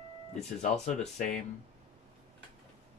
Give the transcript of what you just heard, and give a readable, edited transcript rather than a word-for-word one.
This is also the same.